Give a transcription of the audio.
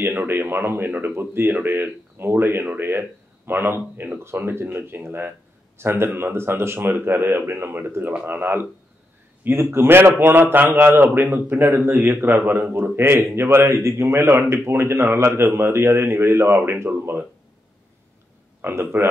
என்னுடைய மனம், என்னுடைய புத்தி, என்னுடைய மூளை, என்னுடைய மனம் எனக்கு சொன்னிச்சுன்னு வச்சுங்களேன், சந்திரன் வந்து சந்தோஷமாக இருக்காரு அப்படின்னு நம்ம எடுத்துக்கலாம். ஆனால் இதுக்கு மேலே போனால் தாங்காது அப்படின்னு பின்னாடி இருந்து இயக்குறார் பாருங்க குரு. ஏய் இங்கே பாரு, இதுக்கு மேலே வண்டி போணுச்சுன்னா நல்லா இருக்காது, மரியாதையே நீ வெளியில வா அப்படின்னு சொல்லும் பாருங்க. அந்த.